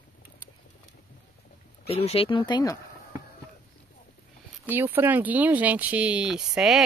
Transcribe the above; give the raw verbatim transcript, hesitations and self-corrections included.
Pelo jeito não tem, não. E o franguinho, gente, seca.